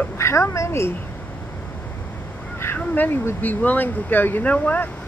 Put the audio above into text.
How many would be willing to go, you know what?